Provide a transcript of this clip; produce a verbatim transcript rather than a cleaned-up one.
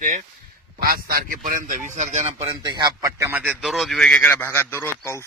ते पाच तारखेपर्यंत विसर्जनापर्यंत ह्या पट्ट्यामध्ये दररोज वेगवेगळ्या भागात दररोज पाऊस.